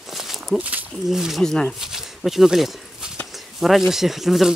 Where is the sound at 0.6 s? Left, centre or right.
Centre.